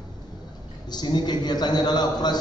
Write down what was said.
Di sini kegiatannya adalah operasi.